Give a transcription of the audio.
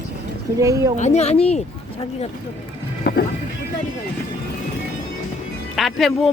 그래요. 아니, 자기가 들어. 앞에 보따리가 있어. 앞에 뭐.